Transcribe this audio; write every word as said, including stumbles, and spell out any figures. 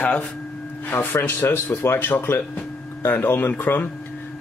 Have our French toast with white chocolate and almond crumb.